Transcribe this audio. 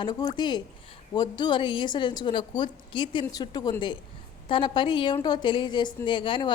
అనుభూతి వద్దు అని ఈసడించుకున్న కీర్తిని చుట్టుకుంది. తన పని ఏమిటో తెలియజేసిందే గాని.